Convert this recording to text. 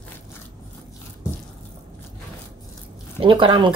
Nyu kurang.